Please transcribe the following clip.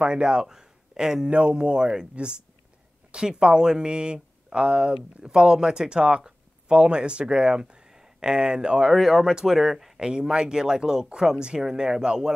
Find out and know more. Just keep following me. Follow my TikTok, follow my Instagram, and or my Twitter, and you might get like little crumbs here and there about what